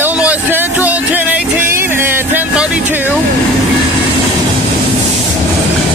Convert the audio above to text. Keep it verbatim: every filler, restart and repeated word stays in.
Illinois Central, ten eighteen and ten thirty-two.